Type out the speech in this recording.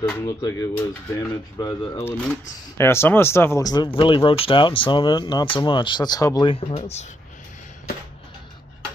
Doesn't look like it was damaged by the elements. Yeah, some of the stuff looks really roached out, and some of it not so much. That's Hubley. That's.